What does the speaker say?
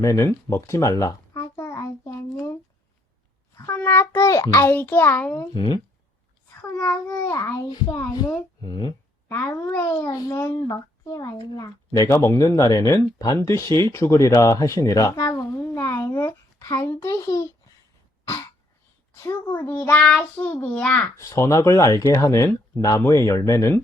열매는 먹지 말라. 선악을 알게 하는 선악을 알게 하는 선악을 알게 하는 나무의 열매는 먹지 말라. 내가 먹는 날에는 반드시 죽으리라 하시니라. 내가 먹는 날에는 반드시 죽으리라 하시니라. 선악을 알게 하는 나무의 열매는.